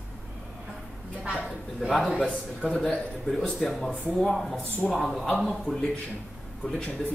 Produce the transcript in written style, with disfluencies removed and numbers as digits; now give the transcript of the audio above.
اللي بعده. اللي بعده بس ال cutter ده ال periosteum مرفوع مفصول عن العظمة collection. ال collection ده.